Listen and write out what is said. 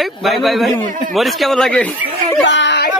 ভাই ভাই ভাই, মরিচ কেমন লাগে?